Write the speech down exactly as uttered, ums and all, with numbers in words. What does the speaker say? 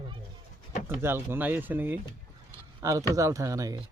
জাল ঘনাই আছে নেকি? আৰু তো জাল থকা নাই।